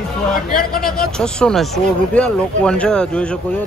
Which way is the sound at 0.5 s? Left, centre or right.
Left.